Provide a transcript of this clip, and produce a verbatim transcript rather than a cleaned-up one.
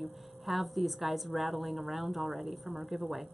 You have these guys rattling around already from our giveaway.